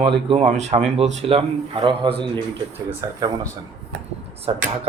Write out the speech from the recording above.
আলাইকুম, আমি শামীম বলছিলাম আরো হাউজিং লিমিটেড থেকে। স্যার কেমন আছেন? স্যার ঢাকা।